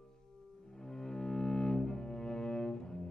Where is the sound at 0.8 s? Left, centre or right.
Centre.